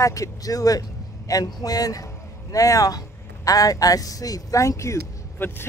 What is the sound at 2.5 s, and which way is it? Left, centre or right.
A woman's voice, left.